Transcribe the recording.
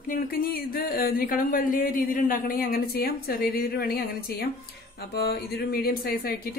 നിങ്ങൾക്ക് ഇനി ഇത് ഇതിനേക്കാളും വലിയ രീതിയിൽ ഉണ്ടാക്കണമെങ്കിൽ അങ്ങനെ ചെയ്യാം, ചെറിയ രീതിയിൽ വേണമെങ്കിൽ അങ്ങനെ ചെയ്യാം. അപ്പോൾ ഇതൊരു മീഡിയം സൈസ് ആക്കിയിട്ട്.